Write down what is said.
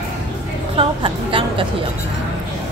ข้าวผัดกั้งกระเทียม